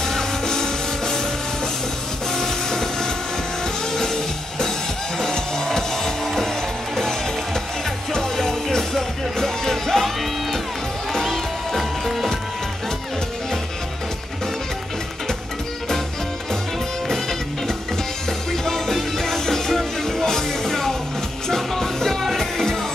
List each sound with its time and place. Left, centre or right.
0.0 s music: centre
2.3 s vehicle: centre
3.9 s music: centre
11.1 s music: centre
11.7 s music: centre
17.1 s music: centre